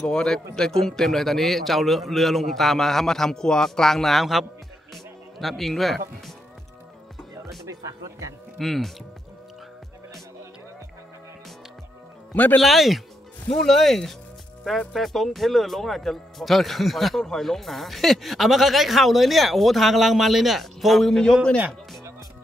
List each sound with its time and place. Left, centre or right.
0.0 s speech: centre
7.6 s speech: right
8.5 s speech: centre
12.5 s speech: centre